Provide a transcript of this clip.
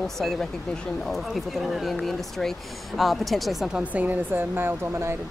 Also the recognition of people that are already in the industry, potentially sometimes seen as a male-dominated.